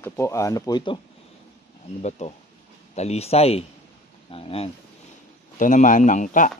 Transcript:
Ito po, ano po ito? Ano ba to? Talisay. Ayan. Ito naman, nangka.